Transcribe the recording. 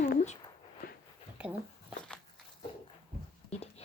Olmuş. Bakalım.